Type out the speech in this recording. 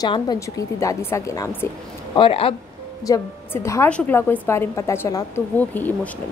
बन चुकी थी दादीसा के नाम से। और अब जब सिद्धार्थ शुक्ला को इस बारे में पता चला तो वो भी इमोशनल।